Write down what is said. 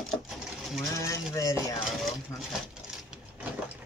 One video. Okay.